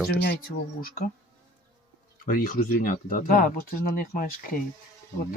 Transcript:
Зрівняй ці вушка. А їх розрівняти, да? Да, бо ти ж на них маєш клеїти. От.